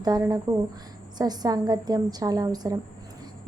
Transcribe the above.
ఉద్ధరణకు సత్సాంగత్యం చాలా అవసరం.